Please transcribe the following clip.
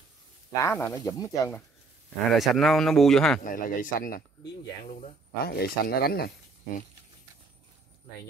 Lá nè nó dũm hết trơn nè. À, rồi xanh nó bu vô ha. Này là gậy xanh nè. Biến dạng luôn đó. Đó, gậy xanh nó đánh nè. Ừ. Này.